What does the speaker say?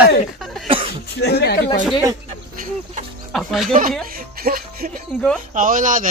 કોઈ કે? હવે ના.